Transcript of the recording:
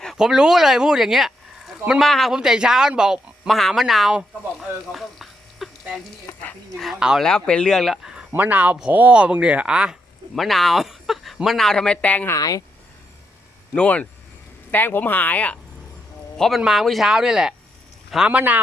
ผมรู้เลยพูดอย่างเงี้ย มันมาหาผมแต่เช้ามันบอกมาหามะนาว ก็บอกเออเขาก็แตงที่นี่ผักที่นี่ยังน้อย เอาแล้วเป็นเรื่องแล้วมะนาวพ่อมึงเนี่ยอะมะนาว มะนาวทำไมแตงหายนู่นแตงผมหายอ่ะเพราะมันมาเมื่อเช้านี่แหละ หามะนาว